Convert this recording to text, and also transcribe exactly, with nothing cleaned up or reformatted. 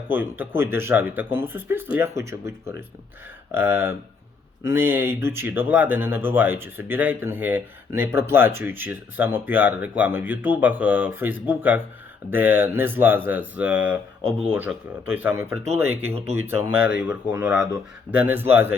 Такої, такої державі, такому суспільству я хочу бути корисним. Е, не йдучи до влади, не набиваючи собі рейтинги, не проплачуючи самопіар реклами в Ютубах, е, Фейсбуках, де не злазе з е, обложок той самий Притула, який готується в мери і в Верховну Раду, де не злазять.